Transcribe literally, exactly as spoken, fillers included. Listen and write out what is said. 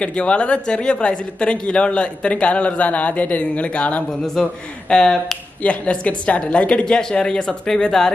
അടിക്കുക. വളരെ ചെറിയ പ്രൈസിൽ ഇത്രയും കിലോ ഉള്ള ഇത്രയും കാലമുള്ള ഒരു സാധനം ആദ്യമായിട്ടാണ് നിങ്ങൾ കാണാൻ പോകുന്നത്. So let's get start. Like അടിക്കുക, ഷെയർ ചെയ്യുക, സബ്സ്ക്രൈബ് ചെയ്ത്.